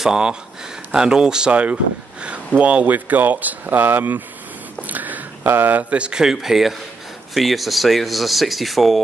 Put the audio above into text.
Far, and also while we've got this coupe here for you to see, this is a 64.